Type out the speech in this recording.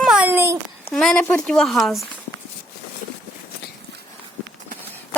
Нормальний. У мене противогаз.